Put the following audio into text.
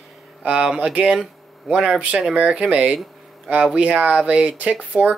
Again, 100% American made. We have a Tick 4